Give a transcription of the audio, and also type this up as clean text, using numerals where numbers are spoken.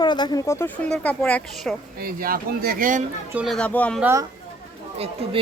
দেখেন কত সুন্দর কাপড়, 100। এই যে এখন দেখেন চলে যাব আমরা একটু।